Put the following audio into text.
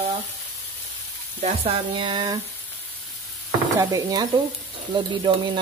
Dasarnya cabenya tuh lebih dominan.